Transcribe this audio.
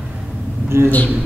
Ji sir.